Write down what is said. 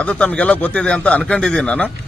ಅದು ತಮಗೆಲ್ಲ ಗೊತ್ತಿದೆ ಅಂತ ಅನ್ಕೊಂಡಿದ್ದೀನಿ ನಾನು.